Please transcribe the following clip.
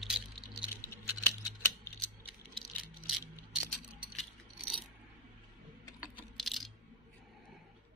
(no speech)